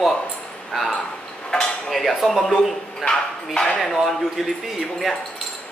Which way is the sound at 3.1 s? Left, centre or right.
Left.